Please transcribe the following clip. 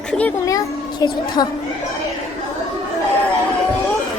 크게 보면 개 좋다.